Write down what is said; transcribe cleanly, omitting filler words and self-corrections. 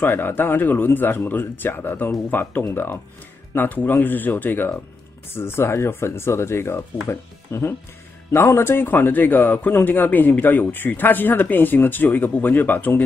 帅的啊。当然，这个轮子啊什么都是假的，都是无法动的啊。那涂装就是只有这个紫色还是粉色的这个部分，然后呢，这一款的这个昆虫金刚的变形比较有趣，它其实它的变形呢只有一个部分，就是把中间。